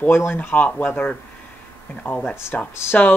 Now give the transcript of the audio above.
Boiling hot weather and all that stuff. So